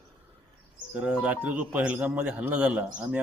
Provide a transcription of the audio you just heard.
तर रात्री जो पहलगाममध्ये हल्ला झाला, आम्ही.